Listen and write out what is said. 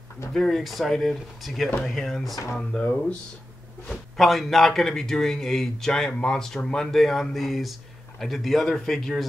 Very excited to get my hands on those. Probably not going to be doing a Giant Monster Monday on these. I did the other figures.